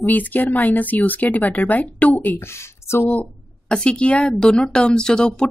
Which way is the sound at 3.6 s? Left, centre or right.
Centre.